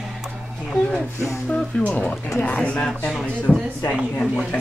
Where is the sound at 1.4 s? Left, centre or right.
Centre.